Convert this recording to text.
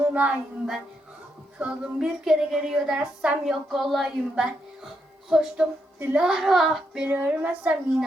Dolunayım ben. Kolum bir kere geri ödersem yok olayım ben. Koştum Dilara, beni ölmezsem yine.